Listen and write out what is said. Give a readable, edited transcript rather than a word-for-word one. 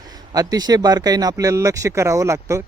अतिशय बारकाईनं आपल्याला लक्ष करावं लागतं.